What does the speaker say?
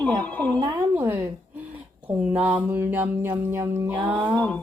뭐야? 콩나물. 콩나물 냠냠냠냠.